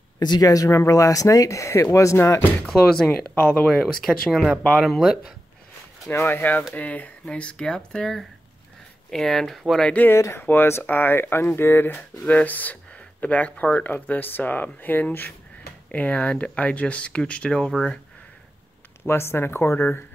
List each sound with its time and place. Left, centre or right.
0.2 s speech: left
2.6 s speech: centre
3.3 s speech: left
3.9 s speech: centre
6.0 s speech: left; by 9.8 s centre
9.8 s speech: left
10.1 s speech: left
10.4 s speech: left; by 17.9 s centre
19.0 s speech: left